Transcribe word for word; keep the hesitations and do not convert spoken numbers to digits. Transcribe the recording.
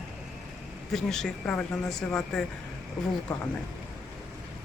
Вірніше, їх правильно називати вулкани.